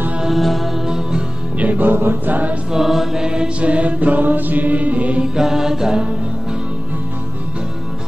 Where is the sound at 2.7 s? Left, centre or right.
Centre.